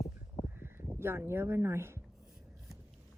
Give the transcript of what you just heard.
หย่อนเยอะไปหน่อย